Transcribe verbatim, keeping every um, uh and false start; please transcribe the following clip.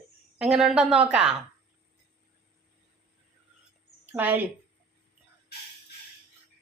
എങ്ങനെ ഉണ്ടെന്ന് നോക്കാം. ആയി.